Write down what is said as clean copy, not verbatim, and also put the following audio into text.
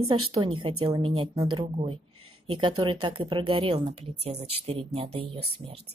За что не хотела менять на другой, и который так и прогорел на плите за 4 дня до ее смерти.